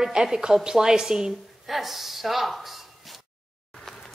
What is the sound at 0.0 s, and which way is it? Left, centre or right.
A woman's voice, centre.